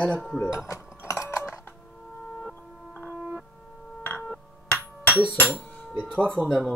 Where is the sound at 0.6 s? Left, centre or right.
Left.